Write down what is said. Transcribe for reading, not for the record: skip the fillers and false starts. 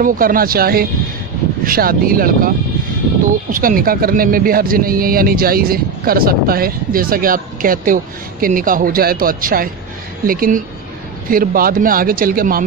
वो करना चाहे शादी लड़का तो उसका निकाह करने में भी हर्ज नहीं है, यानी जायज़ है, कर सकता है। जैसा कि आप कहते हो कि निकाह हो जाए तो अच्छा है, लेकिन फिर बाद में आगे चल के मामला।